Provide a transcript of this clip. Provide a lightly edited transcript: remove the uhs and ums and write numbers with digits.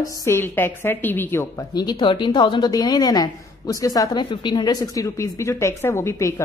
Sale tax है TV के ऊपर, यानी कि 13,000 तो देना ही देना है, उसके साथ हमें 1,560 रुपीज भी जो टैक्स है वो भी पे।